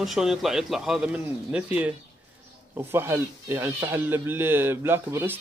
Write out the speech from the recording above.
شلون يطلع؟ يطلع هذا من نثيه وفحل، يعني فحل black breast.